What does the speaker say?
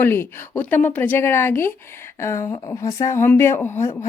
ಉತ್ತಮ ಪ್ರಜೆಗಳಾಗಿ ಹೊಸ ಹೊಂಬೆ.